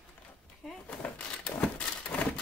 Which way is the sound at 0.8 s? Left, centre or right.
Left.